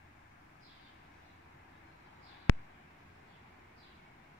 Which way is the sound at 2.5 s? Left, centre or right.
Left.